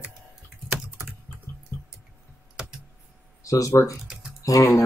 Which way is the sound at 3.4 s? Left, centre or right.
Left.